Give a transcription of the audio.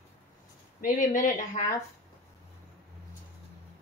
Maybe a minute and a half.